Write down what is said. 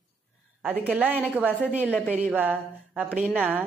அதுக்கெல்லாம் எனக்கு வசதி இல்லை பெரியவா அப்படின்னா.